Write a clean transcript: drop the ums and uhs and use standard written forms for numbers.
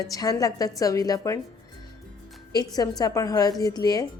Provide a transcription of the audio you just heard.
छान लागतात चवीला पण. 1 चमचा आपण हळद घेतली आहे.